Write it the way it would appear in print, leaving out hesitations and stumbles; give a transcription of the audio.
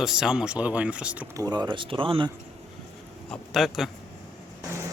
Вся можлива інфраструктура, ресторани, аптеки.